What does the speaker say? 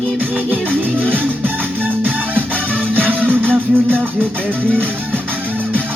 Love you, love you, love you, baby.